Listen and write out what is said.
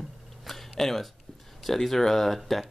Anyways, so yeah, these are deck.